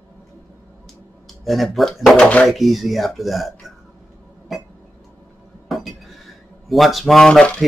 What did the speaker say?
And it'll break easy after that. You want small enough